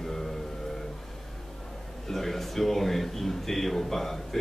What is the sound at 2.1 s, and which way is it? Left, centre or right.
Speech, centre.